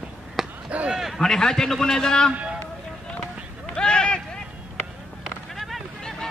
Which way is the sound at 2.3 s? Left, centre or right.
Right.